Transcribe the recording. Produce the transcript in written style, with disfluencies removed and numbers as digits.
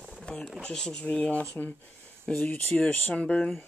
But it just looks really awesome. As you can see, there's Sunburn.